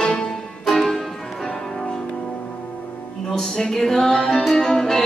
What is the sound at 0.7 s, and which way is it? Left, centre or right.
Music, centre.